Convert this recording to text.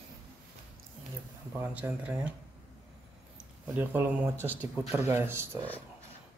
Ini penampakan senternya. Oh, dia kalau mau cas diputar guys tuh.